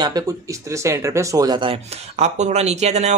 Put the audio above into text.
यहाँ पे कुछ इस तरह से इंटरफेस हो जाता है। आपको थोड़ा नीचे आ जाना है।